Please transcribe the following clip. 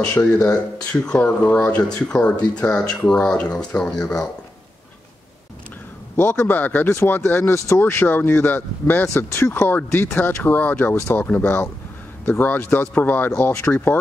I'll show you that two-car garage, that two-car detached garage that I was telling you about. Welcome back. I just want to end this tour showing you that massive two-car detached garage I was talking about. The garage does provide off-street parking.